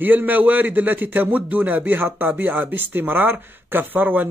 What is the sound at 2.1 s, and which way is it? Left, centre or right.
Speech, right.